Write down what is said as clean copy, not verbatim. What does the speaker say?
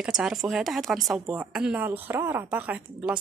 كتعرفوا هذا عاد غنصاوبوها، اما الأخرى راه باقا في بلاصة.